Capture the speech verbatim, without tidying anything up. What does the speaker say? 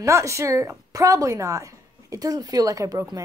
Not sure. Probably not. It doesn't feel like I broke my